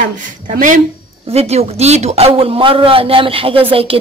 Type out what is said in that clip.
الأنف. تمام، فيديو جديد وأول مرة نعمل حاجة زي كده.